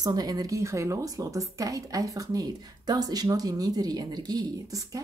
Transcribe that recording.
So eine Energie können loslassen. Das geht einfach nicht. Das ist noch die niedere Energie. Das geht.